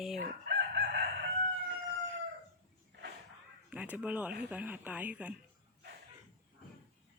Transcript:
ว น่าจะบ่รอดคือกันค่ะ ตายคือกัน